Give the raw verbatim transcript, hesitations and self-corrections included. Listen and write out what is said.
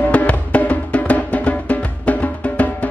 (no speech)